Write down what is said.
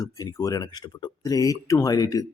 എനിക്ക് ഒരേ കണക്ക് ഇഷ്ടപ്പെട്ടു. ഇതിലെ ഏറ്റവും ഹൈലൈറ്റ്.